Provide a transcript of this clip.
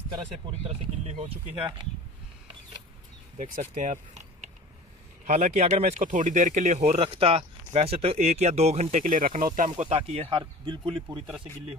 इस तरह से पूरी तरह से गिल्ली हो चुकी है, देख सकते हैं आप। हालांकि अगर मैं इसको थोड़ी देर के लिए और रखता, वैसे तो 1 या 2 घंटे के लिए रखना होता है हमको, ताकि ये हर बिल्कुल ही पूरी तरह से गिल्ली।